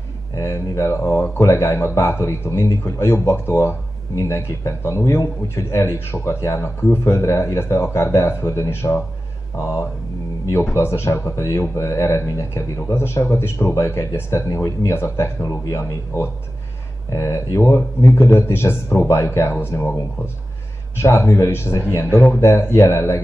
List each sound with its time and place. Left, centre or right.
0.4 s speech: left
17.7 s speech: left
21.0 s speech: left